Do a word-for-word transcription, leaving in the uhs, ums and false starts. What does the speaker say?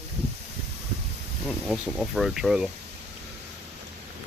What an awesome off-road trailer.